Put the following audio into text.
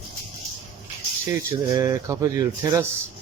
Şey için kafe diyorum, teras.